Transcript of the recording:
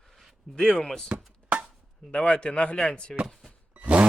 Дивимось. Давайте на глянцевий.